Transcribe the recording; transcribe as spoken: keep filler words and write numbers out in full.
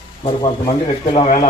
మరి కొంతమంది వ్యక్తుల వేళ.